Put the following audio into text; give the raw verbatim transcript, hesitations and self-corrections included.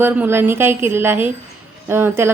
मुलांनी काय केलेलं आहे, त्याला.